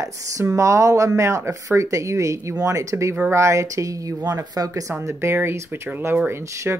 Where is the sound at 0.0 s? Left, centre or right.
Right.